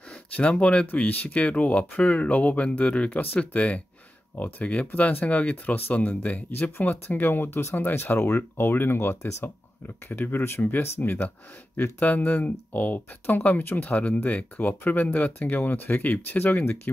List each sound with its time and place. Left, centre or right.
0.4 s speech: centre